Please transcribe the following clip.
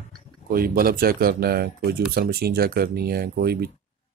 कोई bulb check करना है, कोई juicer machine check करनी है, कोई भी।